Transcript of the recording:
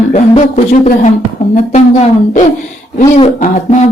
రెండు కుజగ్రహం ఉన్నతంగా ఉంటే వీరు ఆత్మ.